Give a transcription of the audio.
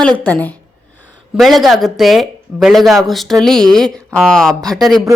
ಮಲಗ್ತಾನೆ. ಬೆಳಗಾಗುತ್ತೆ. ಬೆಳಗಾಗೋಷ್ಟರಲ್ಲಿ ಆ ಭಟರಿಬ್ರು.